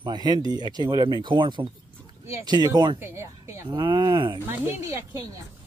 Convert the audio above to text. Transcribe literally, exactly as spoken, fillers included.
Mahindi ya Kenya. What does that mean? Corn from Yes, Kenya corn? Kenya, yeah, Kenya corn. Ah. Mahindi ya Kenya.